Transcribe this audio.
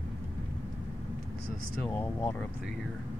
This is still all water up through here.